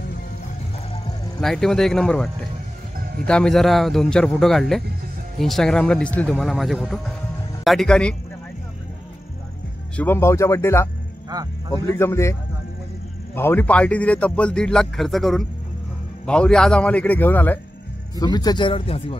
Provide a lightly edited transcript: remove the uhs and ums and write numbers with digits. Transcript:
लाईटीमध्ये एक नंबर वाटतंय. इथं आम्ही जरा दोन चार फोटो काढले, इंस्टाग्रामला दिसतील तुम्हाला माझे फोटो. त्या ठिकाणी शुभम भाऊच्या बड्डेला पब्लिक जमले. भाऊनी पार्टी दिली तब्बल 1.5 लाख खर्च करून. भाऊनी आज आम्हाला इकडे घेऊन आलाय. सुमितच्या चेहऱ्यावरती हसी बघा.